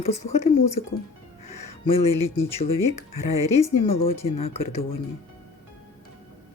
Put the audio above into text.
Послухати музику. Милий літній чоловік грає різні мелодії на акордеоні.